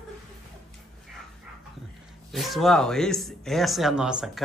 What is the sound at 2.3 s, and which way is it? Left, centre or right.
Speech, centre.